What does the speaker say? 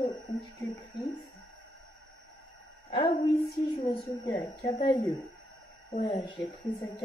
Où je l'ai prise. Ah oui, si, je me souviens, Cabayeux. Ouais, j'ai prise à